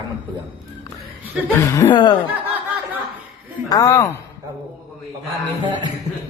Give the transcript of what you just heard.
มันเปลือง เอา ครับผมประมาณนี้ฮะ